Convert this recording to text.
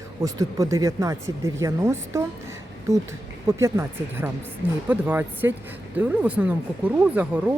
Ось тут по 19,90, тут по 15 грам, ні, по 20. Ну, в основному кукуруза, горох.